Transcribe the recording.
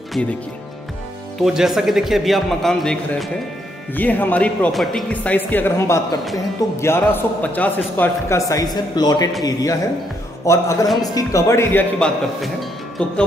ये देखिए, तो जैसा कि देखिए अभी आप मकान देख रहे थे, ये हमारी प्रॉपर्टी की साइज़ की अगर हम बात करते हैं तो 1150 स्क्वायर फीट का साइज़ है, प्लॉटेड एरिया है। और अगर हम इसकी कवर्ड एरिया की बात करते हैं तो।